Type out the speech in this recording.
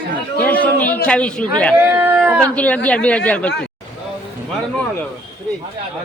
1328 રૂપિયા, 29/11/2025. મારે નો હાલે હવે.